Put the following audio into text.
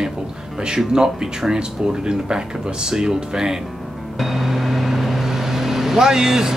They should not be transported in the back of a sealed van. Why use